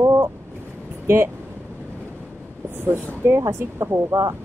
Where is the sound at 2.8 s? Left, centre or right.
Right.